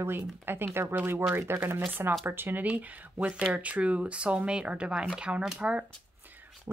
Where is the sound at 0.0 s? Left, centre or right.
Right; by 5.9 s centre.